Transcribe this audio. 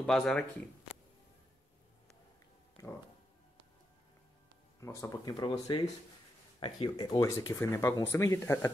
Bazar aqui. Ó. Vou mostrar um pouquinho pra vocês. Aqui, esse aqui foi minha bagunça. Eu vendi.